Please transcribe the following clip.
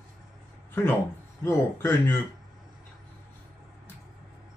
Finom, jó, könnyű.